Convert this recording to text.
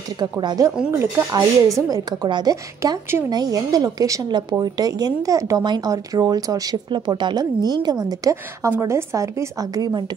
இருக்கக்கூடாது, உங்களுக்கு அரியர்ஸும் இருக்கக்கூடாது. கேப்ஜெமினி எந்த லொக்கேஷனில் போயிட்டு எந்த domain R Rolls R ஷிஃப்ட்டில் போட்டாலும் நீங்கள் வந்துட்டு அவங்களோட சர்வீஸ் அக்ரிமெண்ட்டுக்கு.